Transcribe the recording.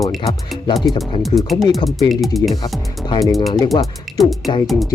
อนครับ แล้วที่สำคัญคือเขามีแคมเปญดีๆนะครับภายในงานเรียกว่าจุใจจริงๆ